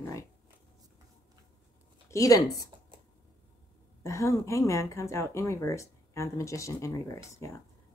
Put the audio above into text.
Right. Heathens. The Hangman comes out in reverse and the Magician in reverse. Yeah.